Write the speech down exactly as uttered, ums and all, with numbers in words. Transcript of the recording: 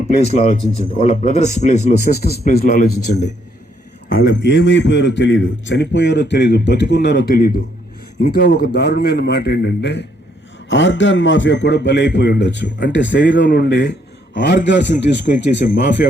ప్లేస్లో ఆలోచించండి, వాళ్ళ బ్రదర్స్ ప్లేస్లో, సిస్టర్స్ ప్లేస్లో ఆలోచించండి. వాళ్ళు ఏమైపోయారో తెలియదు, చనిపోయారో తెలియదు, బతుకున్నారో తెలియదు. ఇంకా ఒక దారుణమైన మాట ఏంటంటే, ఆర్గాన్ మాఫియా కూడా బలైపోయి ఉండొచ్చు. అంటే శరీరంలో ఉండే ఆర్గాన్స్ని తీసుకొని చేసే మాఫియా.